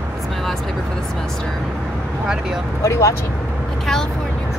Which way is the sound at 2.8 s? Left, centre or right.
Left.